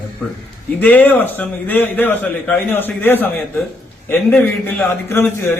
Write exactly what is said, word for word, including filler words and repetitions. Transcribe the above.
എപ്പോഴും. ഇതേ വർഷം, ഇതേ ഇതേ വർഷമല്ലേ, കഴിഞ്ഞ വർഷം ഇതേ സമയത്ത് എന്റെ വീട്ടിൽ അതിക്രമിച്ച് കയറി.